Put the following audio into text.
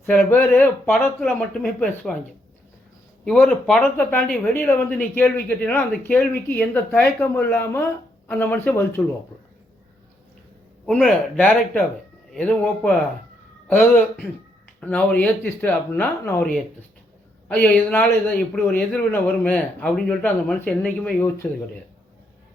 சில பேர் படத்தில் மட்டுமே பேசுவாங்க. இவர் படத்தை தாண்டி வெளியில் வந்து நீ கேள்வி கேட்டீங்கன்னா அந்த கேள்விக்கு எந்த தயக்கமும் இல்லாமல் அந்த மனுஷன் பதில் சொல்லுவாப்புல. உண்மை டைரெக்டாகவே எதுவும் அதாவது நான் ஒரு ஏத்திஸ்ட்டு அப்படின்னா நான் ஒரு ஏத்திஸ்ட், ஐயோ இதனால் இதை இப்படி ஒரு எதிர்வினை வருமே அப்படின்னு சொல்லிட்டு அந்த மனுஷன் என்றைக்குமே யோசிச்சது கிடையாது.